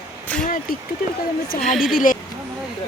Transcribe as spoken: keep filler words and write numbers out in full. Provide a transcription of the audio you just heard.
ആ ടിക്കറ്റ് എടുക്കാതെ നമ്മൾ ചാടിയതില്ലേ?